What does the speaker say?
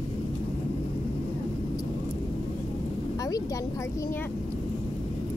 Are we done parking yet?